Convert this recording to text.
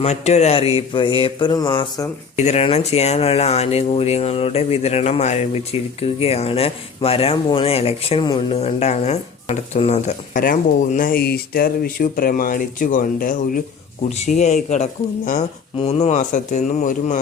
മറ്റൊരറിയിപ്പ്, April മാസം വിതരണം ചെയ്യാനുള്ള ആനുകൂല്യങ്ങളുടെ വിതരണം ആരംഭിച്ചിരിക്കുകയാണ്. വരാൻ പോകുന്ന ഇലക്ഷൻ മുന്നുകണ്ടാണ് നടത്തുന്നത്. വരാൻ പോകുന്ന ഈസ്റ്റർ വിഷു പ്രമാണിച്ചുകൊണ്ട് ഒരു കുടിശ്ശികയായി കിടക്കുന്ന 3 മാസത്തിൽ നിന്നും ഒരു